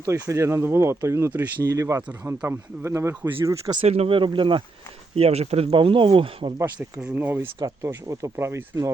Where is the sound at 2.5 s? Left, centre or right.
Right.